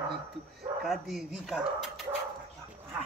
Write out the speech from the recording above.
Cadê? Vem cá.